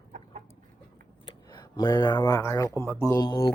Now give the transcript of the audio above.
Manawa ka lang kung magmumunggo.